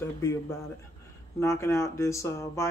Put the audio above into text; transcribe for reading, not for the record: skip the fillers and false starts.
That be about it. Knocking out this